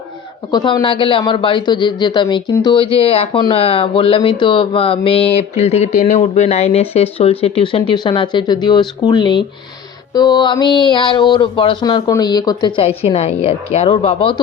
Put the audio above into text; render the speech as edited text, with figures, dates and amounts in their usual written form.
কোথাও না গেলে আমার বাড়ি তো যেতামই, কিন্তু ওই যে এখন বললামই তো, মেয়ে এপ্রিল থেকে টেনে উঠবে, নাইনের শেষ চলছে, টিউশন আছে, যদিও স্কুল নেই, তো আমি আর ওর পড়াশোনার কোনো ইয়ে করতে চাইছি না এই আর কি। আর ওর বাবাও তো।